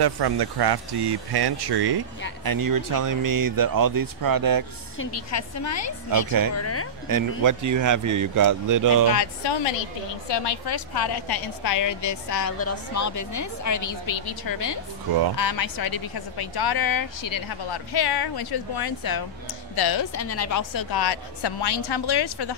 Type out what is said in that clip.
From the Crafty Pantry. Yes. And you were telling me that all these products can be customized, made to order. And what do you have here? You've got little... I've got so many things. So my first product that inspired this little small business are these baby turbans. Cool. I started because of my daughter. She didn't have a lot of hair when she was born, so those. And then I've also got some wine tumblers for the